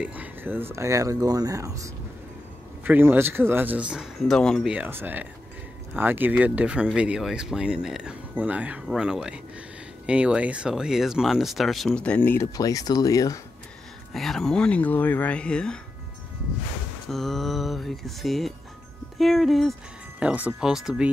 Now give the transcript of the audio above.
Because I gotta go in the house. Pretty much because I just don't want to be outside. I'll give you a different video explaining that when I run away. Anyway, so here's my nasturtiums that need a place to live. I got a morning glory right here. If you can see it. There it is. That was supposed to be